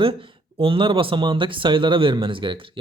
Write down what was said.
Onlar basamağındaki sayılara vermeniz gerekir.